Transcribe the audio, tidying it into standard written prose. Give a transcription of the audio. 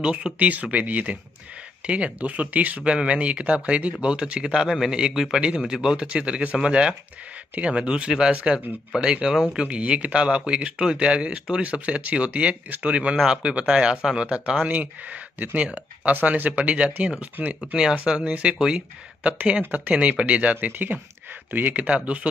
230 रुपये दिए थे, ठीक है। 230 रुपये में मैंने ये किताब खरीदी, बहुत अच्छी किताब है। मैंने एक भी पढ़ी थी, मुझे बहुत अच्छे तरीके से समझ आया, ठीक है। मैं दूसरी बार इसका पढ़ाई कर रहा हूँ क्योंकि ये किताब आपको एक स्टोरी तैयार, स्टोरी सबसे अच्छी होती है। स्टोरी पढ़ना आपको ही पता है आसान होता है। कहानी जितनी आसानी से पढ़ी जाती है ना, उतनी आसानी से कोई तथ्य नहीं पढ़े जाते, ठीक है। तो ये किताब दोस्तों।